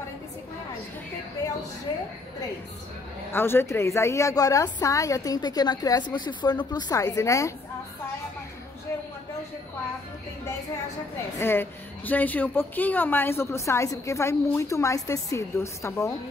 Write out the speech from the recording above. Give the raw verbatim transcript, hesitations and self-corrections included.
quarenta e cinco reais, do P P ao G três. Ao G três. Aí agora a saia tem pequeno acréscimo se for no plus size, é, né? A saia a partir do G um até o G quatro tem dez reais de acréscimo. É. Gente, um pouquinho a mais no plus size, porque vai muito mais tecidos, tá bom?